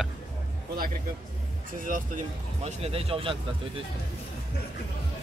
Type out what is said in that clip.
Bă, dar cred că 50% din mașinile de aici au jante de astea, uite.